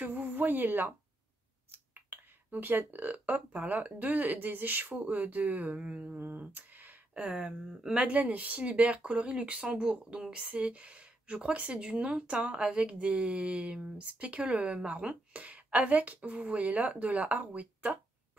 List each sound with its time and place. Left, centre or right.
0.0 s a sound: right
1.7 s speech: right
6.0 s a sound: right
7.8 s speech: centre
8.1 s speech: right; by 10.5 s centre
10.5 s speech: right